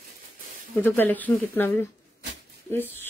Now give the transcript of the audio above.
ये तो कलेक्शन कितना भी इस।